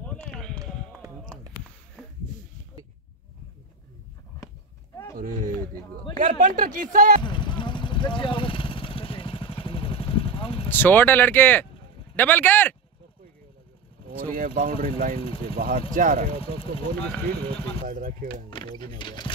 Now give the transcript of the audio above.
अरे यार पंटर किस्सा है। शॉट है लड़के, डबल कर। और ये बाउंड्री लाइन से बाहर 4 रन। तो बॉल की स्पीड बहुत थी, साइड रखे हुए हैं 2 दिन हो गया।